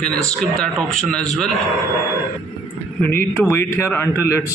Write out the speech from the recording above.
You can skip that option as well. You need to wait here until it